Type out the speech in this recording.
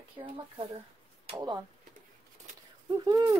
Here on my cutter. Hold on. Woohoo!